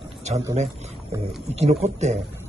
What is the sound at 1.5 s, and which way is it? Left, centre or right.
Speech, right.